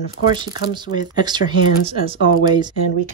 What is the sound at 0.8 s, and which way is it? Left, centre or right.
Speech, centre.